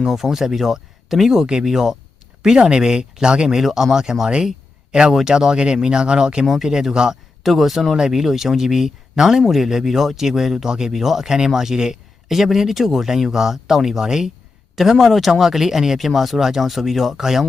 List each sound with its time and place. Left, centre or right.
0.0 s speech: centre
3.6 s speech: centre
3.9 s speech: centre
7.4 s speech: centre